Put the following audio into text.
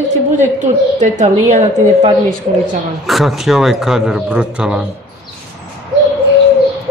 Ti bude tu teta Lija da ti ne padne iz kolica van. Kak je ovaj kadar brutalan.